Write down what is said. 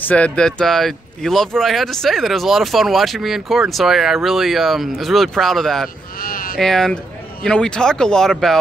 Said that he loved what I had to say, that it was a lot of fun watching me in court, and so I really was really proud of that. And, you know, we talk a lot about